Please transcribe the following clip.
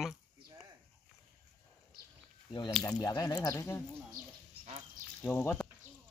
Chiều chẳng chẳng bẻ cái đấy thật đấy chứ. Chiều mà có.